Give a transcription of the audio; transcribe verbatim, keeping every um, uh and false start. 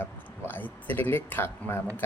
หวายเส้นเล็กๆถักมาเหมือนกัน